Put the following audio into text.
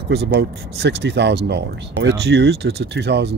It was about $60,000. It's used. It's a 2000.